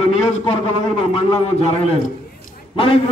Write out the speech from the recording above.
నియోజకవర్గంలో మన మండలంలో జరగలేదు. మరి.